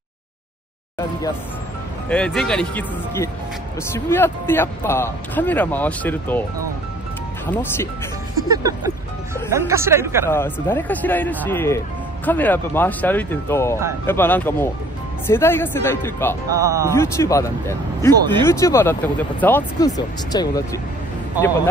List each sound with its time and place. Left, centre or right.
2.0 s speech: centre
7.4 s speech: centre
8.5 s speech: centre
10.3 s speech: centre
16.4 s speech: centre
16.9 s speech: centre
18.1 s speech: centre
18.4 s speech: centre